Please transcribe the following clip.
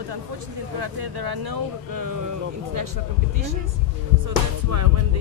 But unfortunately, in karate there are no international competitions, so that's why when the